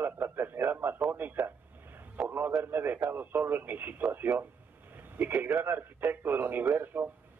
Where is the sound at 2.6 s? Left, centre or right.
Right.